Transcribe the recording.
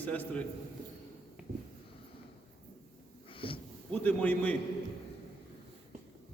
Сестри, будемо і ми.